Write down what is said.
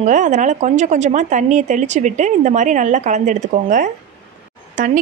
அதனால் கொஞ்சம் கொஞ்சமாக தண்ணியை தெளித்து விட்டு இந்த மாதிரி நல்லா கலந்து எடுத்துக்கோங்க. தண்ணி.